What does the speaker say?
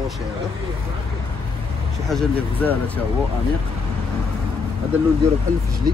هذا شي حاجة اللي غزاله حتى هو أنيق. هذا اللون ديالو بحال الفجلي.